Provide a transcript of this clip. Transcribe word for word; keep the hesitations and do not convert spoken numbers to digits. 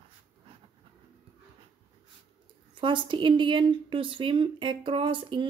First Indian to swim across.